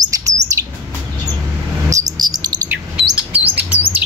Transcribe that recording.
(no speech)